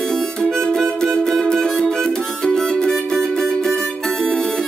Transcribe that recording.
(no speech)